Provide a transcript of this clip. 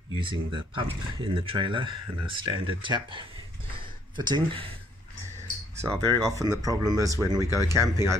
Using the pump in the trailer and a standard tap fitting. So very often the problem is when we go camping, I